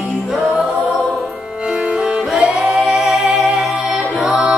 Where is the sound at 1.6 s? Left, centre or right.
Centre.